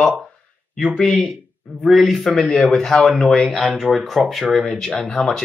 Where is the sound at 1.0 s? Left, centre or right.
Left.